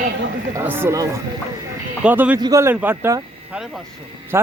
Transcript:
আসসালাম। কত বিক্রি করলেন পাটটা? 550।